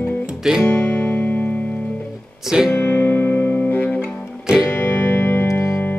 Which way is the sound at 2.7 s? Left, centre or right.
Left.